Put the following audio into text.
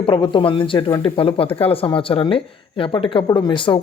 ప్రభుత్వం అందించేటువంటి పలు పథకాల సమాచారాన్ని ఎప్పటికప్పుడు మిస్.